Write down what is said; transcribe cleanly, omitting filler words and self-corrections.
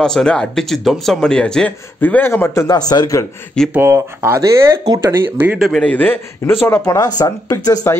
அடிச்சு துவம்சம் பண்ணியாச்சு. விவேகம் மட்டும்தான் சர்க்கிள். இப்போ அதே கூட்டணி மீண்டும் இணையுது. இன்னும் சொல்ல போனால் சன் பிக்சர்ஸ்.